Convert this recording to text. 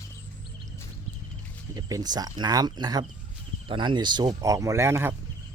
จะเป็นสระน้ำนะครับ ตอนนั้นนี่สูบออกหมดแล้วนะครับ